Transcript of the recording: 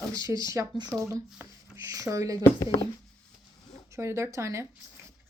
Alışveriş yapmış oldum. Şöyle göstereyim. Şöyle 4 tane.